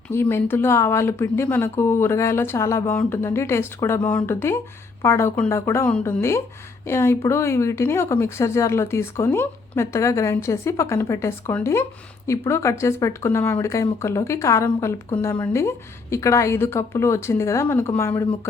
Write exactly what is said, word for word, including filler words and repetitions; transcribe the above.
ఈ మెంతులు ఆవాలు పిండి మనకు ఊరగాయలో చాలా బాగుంటుందండి, టేస్ట్ కూడా బాగుంటుంది, పాడవకుండా కూడా ఉంటుంది. ఇప్పుడు వీటిని ఒక మిక్సర్ జార్లో తీసుకొని మెత్తగా గ్రైండ్ చేసి పక్కన పెట్టేసుకోండి. ఇప్పుడు కట్ చేసి పెట్టుకున్న మామిడికాయ ముక్కల్లోకి కారం కలుపుకుందామండి. ఇక్కడ ఐదు కప్పులు వచ్చింది కదా మనకు మామిడి ముక్కలు.